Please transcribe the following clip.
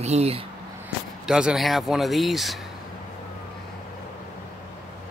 He doesn't have one of these.